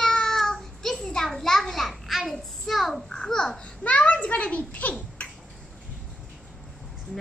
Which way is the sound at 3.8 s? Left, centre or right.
Left.